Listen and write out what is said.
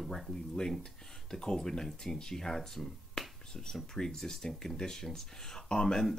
Directly linked to COVID-19. She had some pre-existing conditions. And